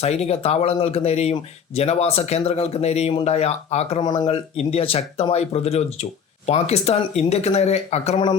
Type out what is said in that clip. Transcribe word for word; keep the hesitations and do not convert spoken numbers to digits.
സൈനിക താവളങ്ങൾക്ക് നേരെയും ജനവാസ കേന്ദ്രങ്ങൾക്ക് നേരെയും ഉണ്ടായ ആക്രമണങ്ങൾ ഇന്ത്യ ശക്തമായി പ്രതിരോധിച്ചു. പാകിസ്ഥാൻ ഇന്ത്യക്ക് നേരെ ആക്രമണം.